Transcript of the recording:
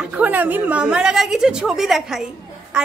এখন আমি মামার আঁকা কিছু ছবি দেখাই। আর